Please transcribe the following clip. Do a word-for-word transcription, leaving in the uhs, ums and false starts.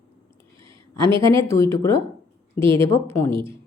আমি এখানে দুই টুকরো দিয়ে দেব পনির।